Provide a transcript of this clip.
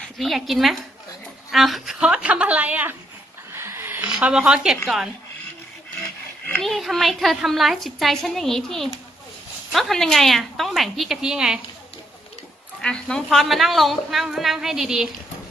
ที่อยากกินไหม อ้าวพอทำอะไรอ่ะ พอบอกเขาเก็บก่อน นี่ทำไมเธอทำร้ายจิตใจฉันอย่างนี้ที่ ต้องทำยังไงอ่ะ ต้องแบ่งพี่กะทิยังไง อ่ะ น้องพอสมานั่งลง นั่งนั่งให้ดีๆ